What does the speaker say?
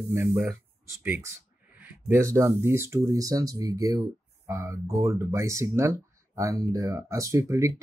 Member speaks. Based on these two reasons, we gave gold buy signal, and as we predicted.